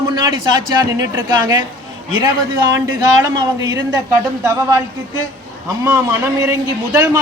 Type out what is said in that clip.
முன்னாடி சாட்சியா நின்றுட்டு இருக்காங்க. 20 ஆண்டு காலம் அவங்க இருந்த கடும் தவ வாழ்க்கைக்கு அம்மா மனமிறங்கி முதல்.